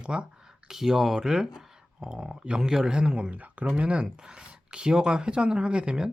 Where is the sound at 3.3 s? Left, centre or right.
Right.